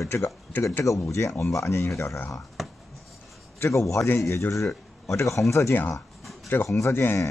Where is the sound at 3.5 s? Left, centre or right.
Left.